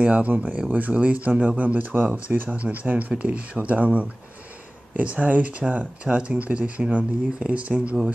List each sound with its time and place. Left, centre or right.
0.0 s speech: right